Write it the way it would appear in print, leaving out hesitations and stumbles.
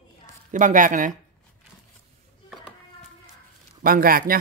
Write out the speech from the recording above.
Cái băng gạc này này. Băng gạc nhá.